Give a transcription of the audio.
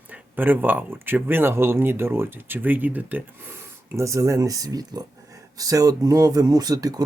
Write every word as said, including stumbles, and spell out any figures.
перевагу, чи ви на головній дорозі, чи ви їдете на зелене світло, все одно ви мусите.